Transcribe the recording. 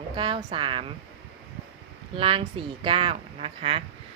293 ล่าง 49 นะคะ